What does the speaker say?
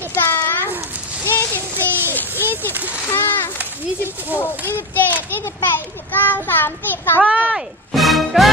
23 24 25 26 27 28 29 30 เฮ้ย